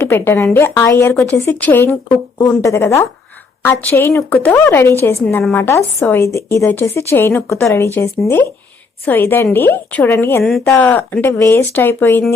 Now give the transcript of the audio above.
పెట్టానండి. ఆ ఇయర్కి వచ్చేసి చైన్ హుక్ ఉంటుంది కదా, ఆ చైన్ హుక్తో రెడీ చేసింది అనమాట. సో ఇది వచ్చేసి చైన్ హుక్తో రెడీ చేసింది. సో ఇదండి, చూడండి ఎంత అంటే వేస్ట్ అయిపోయింది.